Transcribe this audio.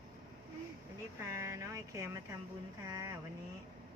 วันนี้พาน้องไอแคร์มาทำบุญค่ะ วันนี้